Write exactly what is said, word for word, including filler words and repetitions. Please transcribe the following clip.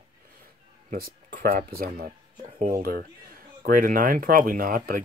This crap is on the holder. Grade of nine? Probably not, but I